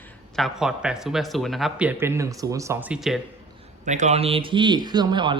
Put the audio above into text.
จากพอร์ต 8080 นะครับ เปลี่ยนเป็น 10247 ในกรณีที่เครื่องไม่ออน